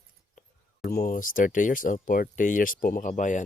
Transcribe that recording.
Almost 30 years or 40 years po, mga kabayan.